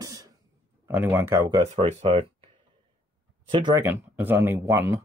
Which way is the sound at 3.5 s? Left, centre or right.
Centre.